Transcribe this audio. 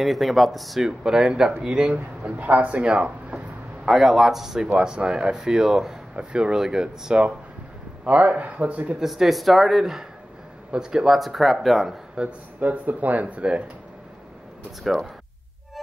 Anything about the soup, but I ended up eating and passing out. I got lots of sleep last night. I feel really good. So, all right, let's get this day started. Let's get lots of crap done. That's the plan today. Let's go.